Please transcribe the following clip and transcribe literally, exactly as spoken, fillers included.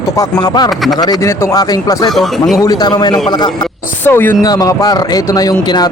Tukak mga par. Nakaready na itong aking flashlight oh. Manghuhuli tayo mamaya ng palaka. So yun nga mga par, ito na yung kinat.